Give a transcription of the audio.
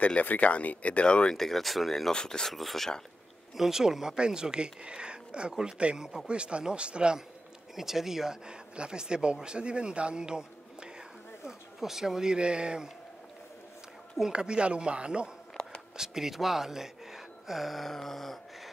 Africani e della loro integrazione nel nostro tessuto sociale. Non solo, ma penso che col tempo questa nostra iniziativa della Festa dei Popoli stia diventando, possiamo dire, un capitale umano, spirituale,